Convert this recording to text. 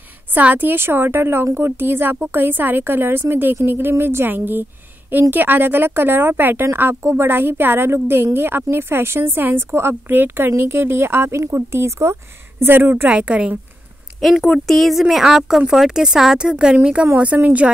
साथ ही ये शॉर्ट और लॉन्ग कुर्तीज़ आपको कई सारे कलर्स में देखने के लिए मिल जाएंगी। इनके अलग अलग कलर और पैटर्न आपको बड़ा ही प्यारा लुक देंगे। अपने फैशन सेंस को अपग्रेड करने के लिए आप इन कुर्तीज़ को ज़रूर ट्राई करें। इन कुर्तीज़ में आप कंफर्ट के साथ गर्मी का मौसम एंजॉय।